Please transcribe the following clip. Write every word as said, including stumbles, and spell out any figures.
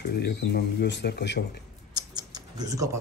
Şöyle yakından bir göster, kaşa bak. Gözü kapat.